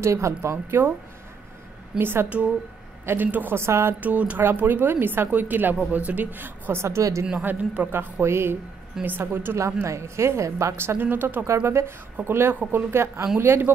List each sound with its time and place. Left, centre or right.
0.0 s speech: right
2.0 s a woman's voice: right
2.2 s a man's voice: right
3.5 s speech: right
4.0 s a man's voice: right
6.8 s speech: right
7.4 s a man's voice: right
7.9 s a woman's voice: right
9.8 s speech: right
11.4 s a woman's voice: right